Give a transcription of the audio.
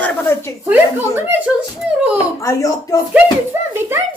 Bana öteceksin. Hayır, kandırmaya çalışmıyorum. Ay yok yok. Scary lütfen bekler.